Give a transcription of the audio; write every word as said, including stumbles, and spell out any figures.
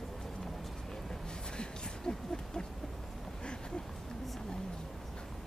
じゃないよ。